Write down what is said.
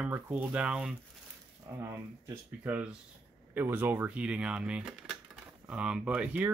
Camera cooled down just because it was overheating on me. But here